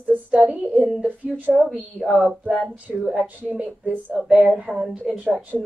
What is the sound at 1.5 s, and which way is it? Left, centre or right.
Speech, centre.